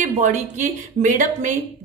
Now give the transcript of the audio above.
Body के made up में।